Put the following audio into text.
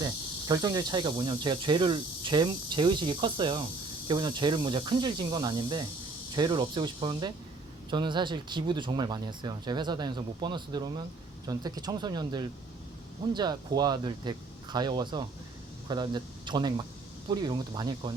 결정적인 차이가 뭐냐면 제가 죄의식이 컸어요. 그게 뭐냐면 죄를 뭐 제가 큰 죄를 진 건 아닌데 죄를 없애고 싶었는데 저는 사실 기부도 정말 많이 했어요. 제가 회사 다니면서 뭐 보너스 들어오면 전 특히 청소년들 혼자 고아들 때 가여워서 거기다 이제 전액 막 뿌리고 이런 것도 많이 했거든요.